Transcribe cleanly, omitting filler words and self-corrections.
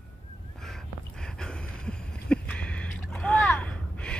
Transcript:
What?